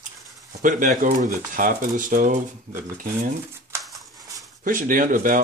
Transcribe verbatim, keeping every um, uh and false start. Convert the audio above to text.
I put it back over the top of the stove of the can. Push it down to about